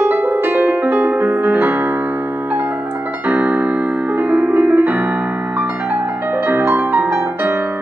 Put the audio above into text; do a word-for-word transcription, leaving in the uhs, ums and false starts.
(no speech)